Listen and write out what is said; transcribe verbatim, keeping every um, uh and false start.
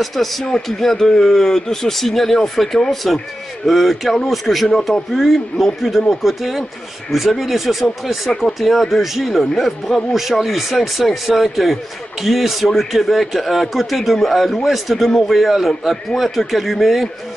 Station qui vient de, de se signaler en fréquence. Euh, Carlos que je n'entends plus, non plus de mon côté. Vous avez les soixante-treize cinquante et un de Gilles, neuf Bravo Charlie cinq cinq cinq, qui est sur le Québec, à côté de, à l'ouest de Montréal, à Pointe-Calumet.